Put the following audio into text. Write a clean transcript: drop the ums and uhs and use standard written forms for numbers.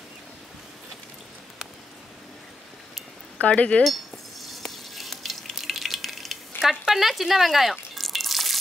கடுகு, கட் பண்ண சின்ன வெங்காயம்.